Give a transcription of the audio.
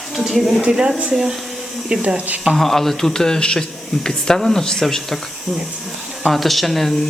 Тут є вентиляція і датчики. Ага, але тут щось підстелено, чи це вже так? Ні. А, то ще не.